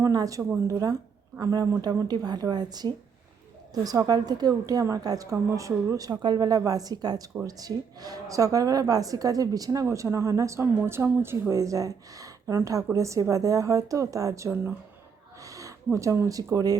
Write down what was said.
কেমন আছো বন্ধুরা? আমরা মোটামুটি ভালো আছি। তো সকাল থেকে উঠে আমার কাজকর্ম শুরু। সকালবেলা বাসি কাজ করছি। সকালবেলা বাসি কাজে বিছানা গোছানো হয় না, সব মোছামুছি হয়ে যায়, কারণ ঠাকুরের সেবা দেওয়া হয় তো তার জন্য মোছামুছি করে।